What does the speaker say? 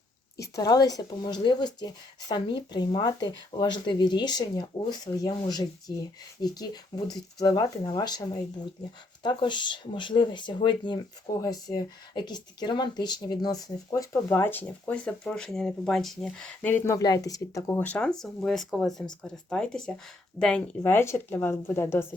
І старалися по можливості самі приймати важливі рішення у своєму житті, які будуть впливати на ваше майбутнє. Також, можливо, сьогодні в когось якісь такі романтичні відносини, в когось побачення, в когось запрошення на побачення. Не відмовляйтесь від такого шансу, обов'язково цим скористайтеся. День і вечір для вас буде досить.